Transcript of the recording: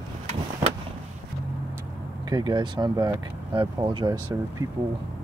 Okay guys, I'm back. I apologize. There were people